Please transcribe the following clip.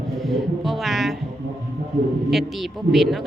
เพราะว่าแอดตีบ่เป็นเนาะ